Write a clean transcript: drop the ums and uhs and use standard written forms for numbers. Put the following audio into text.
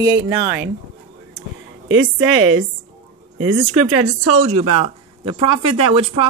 28:9. It says, this is a scripture I just told you about. The prophet that which